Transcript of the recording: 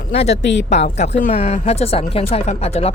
น่าจะตีเปล่ากลับขึ้นมาฮัตเชสันแคนซัสครับอาจจะรับ